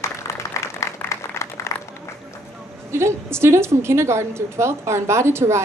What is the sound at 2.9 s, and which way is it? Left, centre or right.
A woman's voice, right.